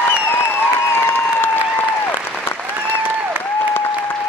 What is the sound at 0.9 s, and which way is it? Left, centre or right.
Applause, left.